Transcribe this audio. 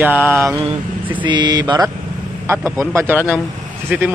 Yang sisi barat ataupun Pancoran yang sisi timur.